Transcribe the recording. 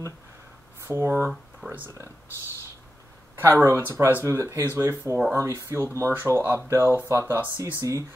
For president. Cairo, in surprise move that paves way for Army Field Marshal Abdel Fattah Sisi.